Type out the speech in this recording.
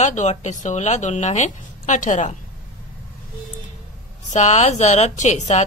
2 8 16, 2 9 18। 7 ज़रब 6, 7।